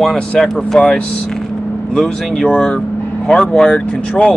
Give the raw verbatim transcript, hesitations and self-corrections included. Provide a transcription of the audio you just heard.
Want to sacrifice losing your hardwired control.